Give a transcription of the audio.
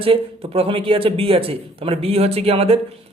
তো প্রথমে কি আছে? বি আছে। তার মানে বি হচ্ছে কি আমাদের।